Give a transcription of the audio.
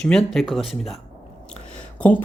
될 것 같습니다.